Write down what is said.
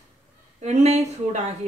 எண்ணெய் சூடாகி.